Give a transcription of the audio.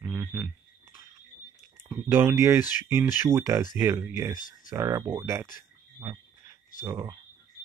Down there is in Shooters Hill. Yes, sorry about that. So.